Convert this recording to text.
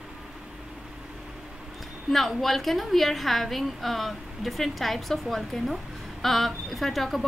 Now volcano, we are having different types of volcano. If I talk about